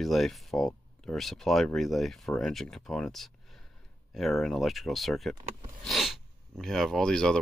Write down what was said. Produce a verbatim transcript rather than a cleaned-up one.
Relay fault or supply relay for engine components, error in electrical circuit. We have all these other